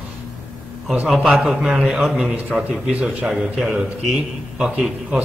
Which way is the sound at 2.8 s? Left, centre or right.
Centre.